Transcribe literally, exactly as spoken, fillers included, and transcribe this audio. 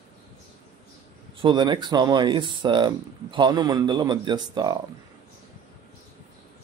So the next nama is um, Bhanumandala Madhyastha.